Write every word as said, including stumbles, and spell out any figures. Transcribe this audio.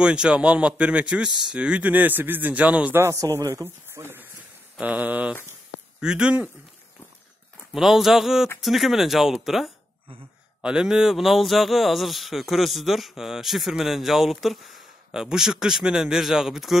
Боюнча маалымат бермекчибиз. Үйдүн ээси биздин жаныбызда. Ассалому алейкум. Үйдүн мына жагы тыныке менен жабылыптыр, а? Ал эми мына жагы азыр көрөсүздөр, шифер менен жабылыптыр. Бышык кыш менен бери жагы бүткөр.